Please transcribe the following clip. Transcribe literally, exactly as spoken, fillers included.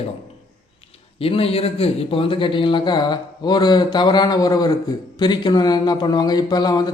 இன்னும் இருக்குது. இப்போ வந்து கேட்டிங்கனாக்கா ஒரு தவறான உறவு இருக்குது, பிரிக்கணும்னு என்ன பண்ணுவாங்க இப்போல்லாம் வந்து.